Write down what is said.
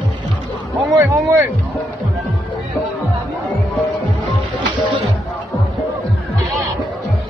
Ong wei, ong wei.